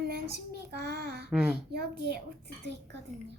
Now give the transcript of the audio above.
그러면 신비가 응. 여기에 옷도 있거든요.